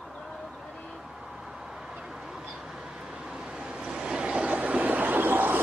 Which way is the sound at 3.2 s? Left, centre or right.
Right.